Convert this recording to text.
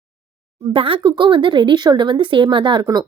பேக்குக்கும் வந்து ready shoulder வந்து சேமாக தான் இருக்கணும்.